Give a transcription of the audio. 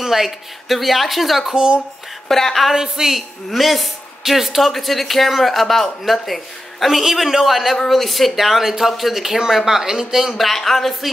Like, the reactions are cool, but I honestly miss just talking to the camera about nothing. I mean, even though I never really sit down and talk to the camera about anything, but I honestly